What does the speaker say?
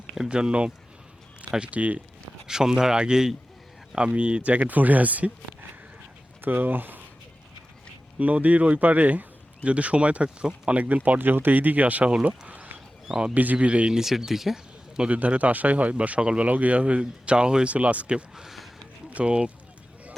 এর জন্য আর কি সন্ধ্যার আগেই আমি জ্যাকেট পরে আছি। তো নদীর ওই পারে যদি সময় থাকতো, অনেকদিন পর যেহেতু এই দিকে আসা হলো, বিজিবির এই নিচের দিকে, নদীর ধারে তো আসাই হয় বা সকালবেলাও যাওয়া হয়েছিল আজকেও। তো।